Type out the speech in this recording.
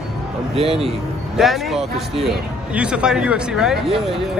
I'm Danny. Danny? Castillo. You used to fight in UFC, right? Yeah.